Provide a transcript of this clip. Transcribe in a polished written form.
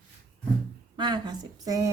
มาค่ะแซ่